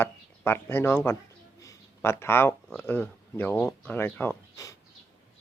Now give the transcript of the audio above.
ปัดให้น้องก่อน ปัดเท้า เออ เดี๋ยวอะไรเข้า